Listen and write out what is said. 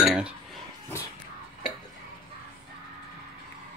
Ant.